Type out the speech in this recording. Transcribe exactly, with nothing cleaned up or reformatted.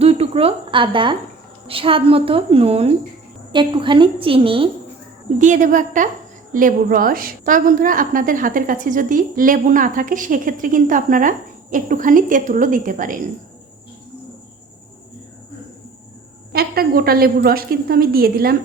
দুই টুকরো আদা, স্বাদ মতো নুন, একটুখানি চিনি, দিয়ে দেবো একটা লেবুর রস। তবে বন্ধুরা, আপনাদের হাতের কাছে যদি লেবু না থাকে সেক্ষেত্রে কিন্তু আপনারা একটুখানি তেঁতুলও দিতে পারেন। একটা গোটা লেবুর রস কিন্তু আমি দিয়ে দিলাম।